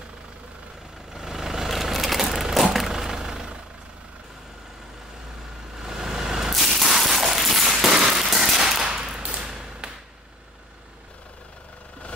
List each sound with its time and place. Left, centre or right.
1.1 s vehicle: centre
5.8 s vehicle: centre
6.5 s machine gun: centre
9.3 s a sound: centre